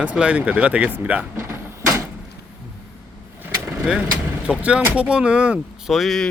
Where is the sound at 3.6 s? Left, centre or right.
Centre.